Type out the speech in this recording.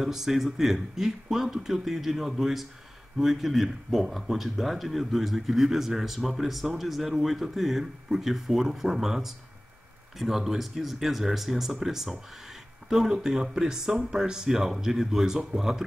0,6 atm. E quanto que eu tenho de NO2 no equilíbrio? Bom, a quantidade de NO2 no equilíbrio exerce uma pressão de 0,8 atm, porque foram formados NO2 que exercem essa pressão. Então eu tenho a pressão parcial de N2O4.